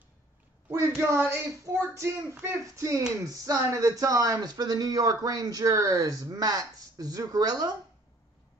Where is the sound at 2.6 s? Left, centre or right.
Right.